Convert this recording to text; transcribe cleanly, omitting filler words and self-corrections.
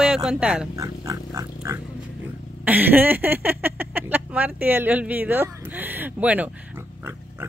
Voy a contar. La Marta ya le olvidó. Bueno.